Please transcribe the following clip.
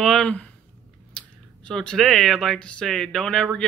So today I'd like to say don't ever give